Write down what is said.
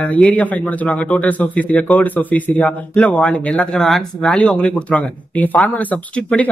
Area find பண்ண சொல்லுவாங்க, total surface area, curved surface area, இல்ல வால்யூம், எல்லாத்துக்கான ஆன்சர் வேல்யூ அவங்களே கொடுத்துருவாங்க. நீங்க ஃபார்முலா சப்ஸ்டியூட் பண்ணி.